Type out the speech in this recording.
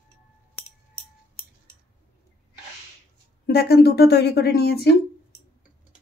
দেখেন দুটো তৈরি করে নিয়েছি।